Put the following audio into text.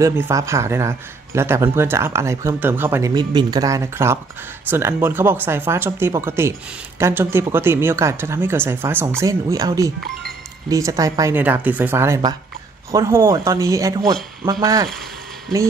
ลือดมีฟ้าผ่าด้วยนะ แล้วแต่เพื่อนๆจะอัพอะไรเพิ่มเติมเข้าไปในมีดบินก็ได้นะครับ ส่วนอันบนเขาบอกสายฟ้าโจมตีปกติ การโจมตีปกติมีโอกาสจะทำให้เกิดสายฟ้า2เส้น อุ้ยเอาดิ ดีจะตายไปเนี่ยดาบติดไฟฟ้าอะไรปะโคตรโหด ตอนนี้แอดโหดมากๆ นี่